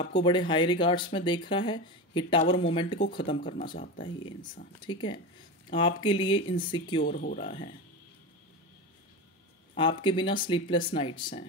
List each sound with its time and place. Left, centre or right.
0.0 s speech: centre
3.6 s speech: left
4.8 s speech: centre
7.1 s speech: left
9.8 s speech: centre